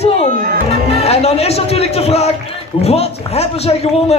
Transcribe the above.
En dan is natuurlijk de vraag, wat hebben zij gewonnen?